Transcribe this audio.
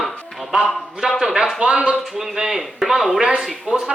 막 무작정 내가 좋아하는 것도 좋은데 얼마나 오래 할 수 있고.